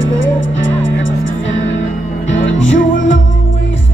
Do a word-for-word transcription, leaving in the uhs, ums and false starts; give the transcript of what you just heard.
You will always.